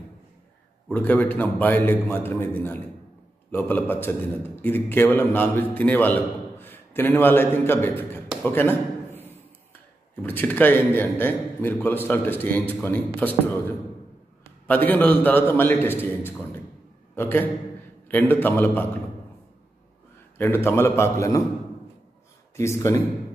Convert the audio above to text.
ఉడకబెట్టిన boiled egg మాత్రమే తినాలి, లోపల పచ్చ తినద్దు. ఇది కేవలం నాన్ వెజ్ తినే వాళ్ళకు, తినని వాళ్ళైతే ఇంకా బేఫికర్. ఓకేనా? ఇప్పుడు చిట్కా ఏంది అంటే, మీరు కొలెస్ట్రాల్ టెస్ట్ చేయించుకొని ఫస్ట్ రోజు, 15 రోజుల తర్వాత మళ్ళీ టెస్ట్ చేయించుకోండి. ఓకే? రెండు తమలపాకులను తీసుకొని.